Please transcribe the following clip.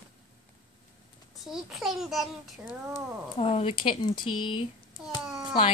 She climbed them too. Oh, the kitten T. Yeah.